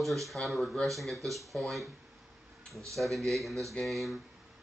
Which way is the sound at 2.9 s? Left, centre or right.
Centre.